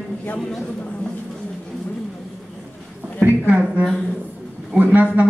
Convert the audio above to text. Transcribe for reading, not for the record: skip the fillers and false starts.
Приказа на основании.